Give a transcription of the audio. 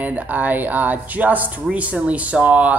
And I just recently saw